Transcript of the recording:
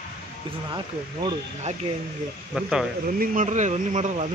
ಇದನ್ನ ಹಾಕು ನೋಡು, ಯಾಕೆ ಹಿಂಗೆ? ಬರ್ತಾವೆ. ರನ್ನಿಂಗ್ ಮಾಡ್ರೆ ಅದು.